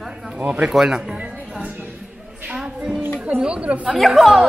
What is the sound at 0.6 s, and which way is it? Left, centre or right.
Speech, centre.